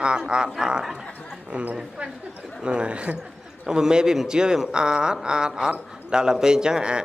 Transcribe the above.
អត់អត់អត់ហ្នឹងហើយ បើមេវាមិនជឿ វាមិនអត់អត់អត់ ដល់ពេលអញ្ចឹងអា។